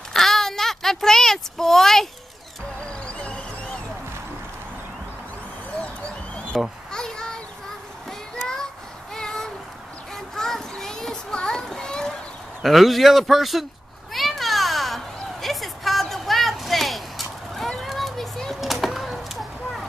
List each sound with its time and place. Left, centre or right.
0.1 s a sound: centre
2.8 s music: centre
6.5 s speech: centre
6.9 s children playing: centre
8.1 s child singing: centre
9.1 s a sound: centre
10.1 s children playing: centre
12.6 s speech: centre
14.1 s cat: centre